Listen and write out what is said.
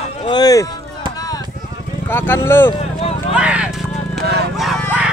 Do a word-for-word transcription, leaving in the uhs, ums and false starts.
Woi. Kakan lu.